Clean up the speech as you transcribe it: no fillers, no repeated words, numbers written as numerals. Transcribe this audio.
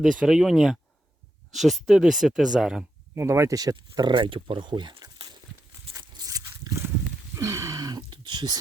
Десь в районі 60 зерен. Ну, давайте ще третю порахуємо. Тут щось.